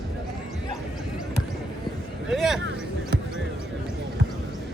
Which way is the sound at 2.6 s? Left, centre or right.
Right.